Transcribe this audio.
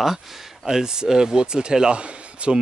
Als Wurzelteller zum